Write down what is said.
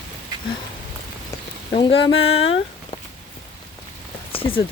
용감아. 치즈.